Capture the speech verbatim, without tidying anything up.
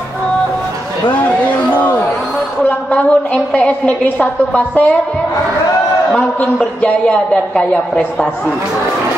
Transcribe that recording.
Berilmu. Selamat ulang tahun M T S Negeri satu Paser, makin berjaya dan kaya prestasi.